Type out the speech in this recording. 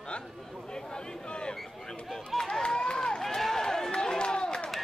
¿Ah?